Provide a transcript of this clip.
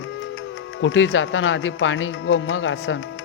कुठे जाताना आधी पाणी व मग आसन.